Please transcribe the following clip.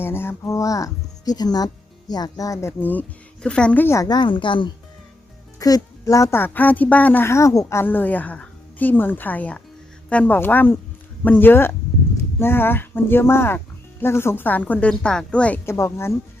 นะคะเพราะว่าพี่ธนัทอยากได้แบบนี้ คือแฟนก็อยากได้เหมือนกัน คือราวตากผ้าที่บ้านนะห้าหกอันเลยอะค่ะ ที่เมืองไทยอะแฟนบอกว่ามันเยอะ นะคะ มันเยอะมาก แล้วก็สงสารคนเดินตากด้วย แกบอกงั้น